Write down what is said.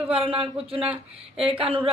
পারে না, কিছু না। এই কানুরা।